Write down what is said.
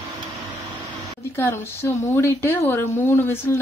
கொதிக்க ஆரம்பிச்சு மூடிட்டு ஒரு 3 விசில்.